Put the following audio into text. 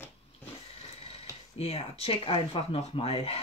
Ja, check einfach nochmal.